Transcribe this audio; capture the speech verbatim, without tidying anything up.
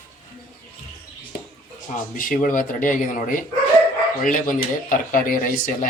ಹಾಂ, ಬಿಸಿಬೇಳೆಬಾತ್ ರೆಡಿ ಆಗಿದೆ ನೋಡಿ. ಒಳ್ಳೆ ಬಂದಿದೆ. ತರಕಾರಿ, ರೈಸ್ ಎಲ್ಲ.